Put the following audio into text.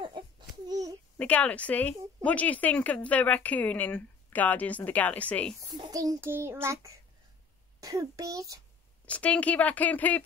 The Galaxy? What do you think of the raccoon in Guardians of the Galaxy? Stinky raccoon poopies. Stinky raccoon.